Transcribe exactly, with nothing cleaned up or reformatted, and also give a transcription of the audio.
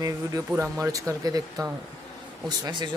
मैं वीडियो पूरा मर्ज करके देखता हूँ, उसमें से जो।